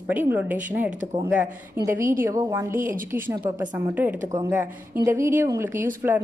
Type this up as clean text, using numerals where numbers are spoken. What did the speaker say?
படி உங்களோட டெசிஷனை எடுத்துக்கோங்க. இந்த வீடியோவை ஒன்லி எஜுகேஷனல் பர்பஸாக மட்டும் எடுத்துக்கோங்க. இந்த வீடியோ உங்களுக்கு யூஸ்ஃபுல்லாக.